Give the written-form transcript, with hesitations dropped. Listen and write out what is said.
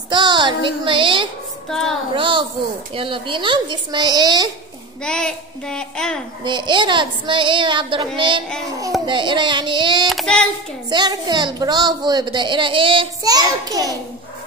Star. نجمة إيه؟ Star. برافو. يلا بينا، دي اسمها إيه؟ دائرة. دائرة. دي اسمها إيه يا عبد الرحمن؟ دائرة يعني إيه؟ Circle. Circle. برافو. يبقى دائرة إيه؟ Circle.